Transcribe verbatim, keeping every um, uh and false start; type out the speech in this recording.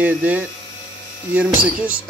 yedi, yirmi sekiz.